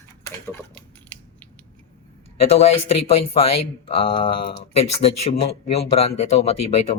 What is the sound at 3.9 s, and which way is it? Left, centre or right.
Speech, left.